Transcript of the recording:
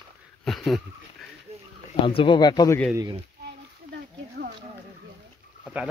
അൻസിപ്പോ പെട്ടെന്ന് കയറിയിരിക്കണ്.